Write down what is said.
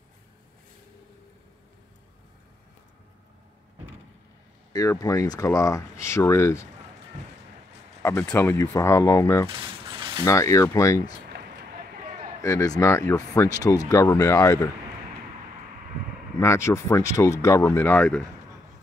Airplanes, Kala, sure is. I've been telling you for how long now? Not airplanes. And it's not your French toast government either. Not your French toast government either.